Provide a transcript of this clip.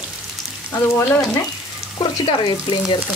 അതുപോലെ തന്നെ കുറച്ച് കറിവേപ്പിലയും ചേർക്കും.